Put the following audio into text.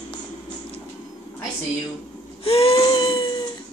I see you.